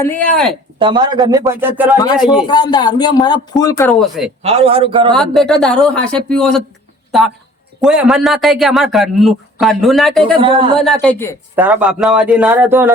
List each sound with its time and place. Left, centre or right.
0.0 s a man's voice: centre
0.8 s a man's voice: centre
2.5 s speech: centre
4.4 s a man's voice: right
5.1 s a man's voice: centre
7.8 s a man's voice: centre
11.5 s a man's voice: centre